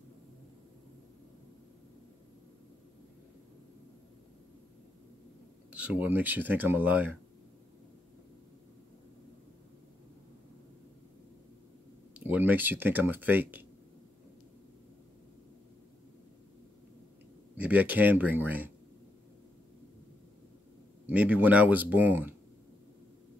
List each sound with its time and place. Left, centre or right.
5.7 s speech: centre
12.3 s speech: centre
17.6 s speech: centre
21.1 s speech: centre